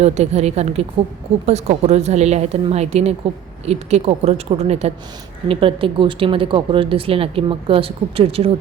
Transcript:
होते घरी, कारण की खूप खूपच कॉक्रोच झालेले आहेत आणि माहिती नाही खूप इतके कॉक्रोच कुठून येतात आणि प्रत्येक गोष्टीमध्ये कॉक्रोच दिसले ना की मग अशी खूप चिडचिड होते.